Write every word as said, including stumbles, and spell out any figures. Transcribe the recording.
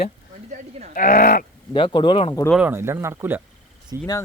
കൊടുവാൾ വേണം, കൊടുവാൾ വേണം, ഇല്ലാണ്ട് നടക്കൂല. സീനാ.